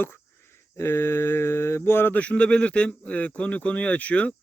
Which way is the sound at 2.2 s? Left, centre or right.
Left.